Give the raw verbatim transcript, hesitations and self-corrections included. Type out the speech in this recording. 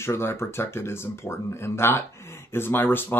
Sure that I protect it is important. And that is my response.